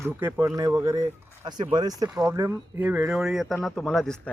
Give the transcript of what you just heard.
धुके पडणे वगैरे असे बरेचसे प्रॉब्लेम हे वेळोवेळी येताना तुम्हाला दिसत आहे.